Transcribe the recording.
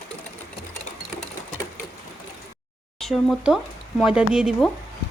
500 মতো ময়দা দিয়ে দিব।